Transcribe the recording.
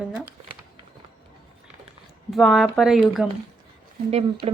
ద్వాపర యుగం అంటే ఇప్పుడు.